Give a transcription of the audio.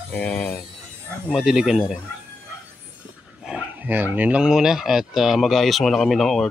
Ayan. Madiligan na rin. Ayan, yun lang muna at mag-ayos muna kami ng order.